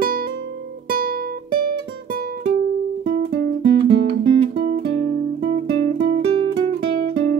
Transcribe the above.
(no speech)